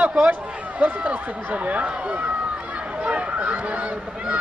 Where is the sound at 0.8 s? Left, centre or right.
Right.